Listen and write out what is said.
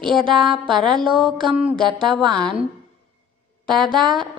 यदा परलोकं गतवान् तदा।